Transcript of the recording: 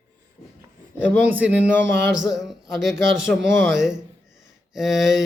এবং synonym arts আগেকার সময় এই।